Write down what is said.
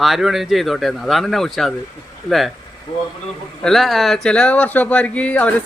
ആര് വേണമെങ്കിലും ചെയ്തോട്ടെ എന്ന്. അതാണ് നൗഷാദ് അല്ലേ? അല്ല, ചില വർക്ക്ഷോപ്പുകാർക്ക് അവരെ.